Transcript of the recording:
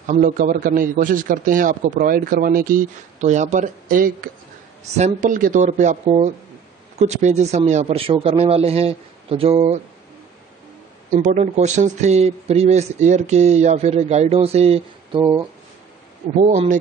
हम लोग कवर करने की कोशिश करते हैं आपको प्रोवाइड करवाने की। तो यहाँ पर एक सैंपल के तौर पे आपको कुछ पेजेस हम यहाँ पर शो करने वाले हैं। तो जो इम्पोर्टेंट क्वेश्चंस थे प्रीवियस ईयर के या फिर गाइडों से, तो वो हमने।